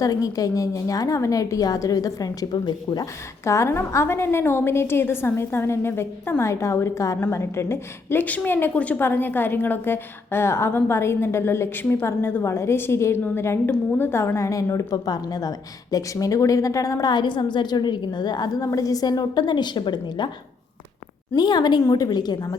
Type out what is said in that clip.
പുറത്തിറങ്ങിക്കഴിഞ്ഞ് കഴിഞ്ഞാൽ ഞാൻ അവനായിട്ട് യാതൊരുവിധ ഫ്രണ്ട്ഷിപ്പും വെക്കൂല. കാരണം അവൻ എന്നെ നോമിനേറ്റ് ചെയ്ത സമയത്ത് അവൻ എന്നെ വ്യക്തമായിട്ട് ആ ഒരു കാരണം പറഞ്ഞിട്ടുണ്ട്. ലക്ഷ്മി എന്നെക്കുറിച്ച് പറഞ്ഞ കാര്യങ്ങളൊക്കെ അവൻ പറയുന്നുണ്ടല്ലോ, ലക്ഷ്മി പറഞ്ഞത് വളരെ ശരിയായിരുന്നു എന്ന് 2-3 തവണയാണ് എന്നോടിപ്പോൾ പറഞ്ഞത് അവൻ. ലക്ഷ്മീന്റെ കൂടെ ഇരുന്നിട്ടാണ് നമ്മുടെ ആര്യം സംസാരിച്ചുകൊണ്ടിരിക്കുന്നത്. അത് നമ്മുടെ ജിസേലിന് ഒട്ടും തന്നെ ഇഷ്ടപ്പെടുന്നില്ല. നീ അവനെ ഇങ്ങോട്ട് വിളിക്കുക, നമുക്ക്.